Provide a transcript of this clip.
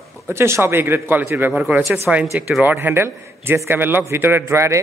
হচ্ছে সব A grade কোয়ালিটির ব্যবহার করা হয়েছে। 6 ইঞ্চি একটি rod handle, GS Camel lock, ভিতরের ড্রয়ারে।